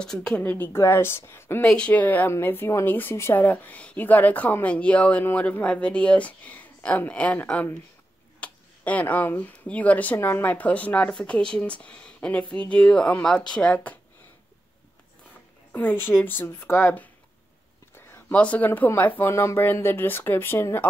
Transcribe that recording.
To Kennedy Grass. But make sure if you want a YouTube shout out, you gotta comment yo in one of my videos, and you gotta turn on my post notifications, and if you do, I'll check. Make sure you subscribe. I'm also gonna put my phone number in the description.